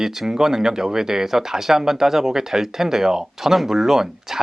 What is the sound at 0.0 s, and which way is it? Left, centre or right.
Speech, centre.